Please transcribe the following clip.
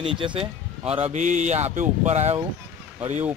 नीचे से और अभी यहाँ पे ऊपर आया हूँ और ये।